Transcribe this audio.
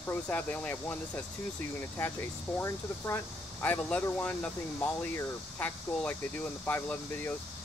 Pros have. They only have one. This has two, so you can attach a sporran to the front. I have a leather one, nothing molly or tactical like they do in the 511 videos.